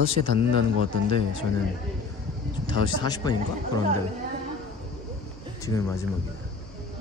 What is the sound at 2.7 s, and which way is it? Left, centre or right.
Speech, centre.